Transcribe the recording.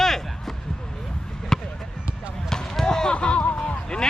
เน้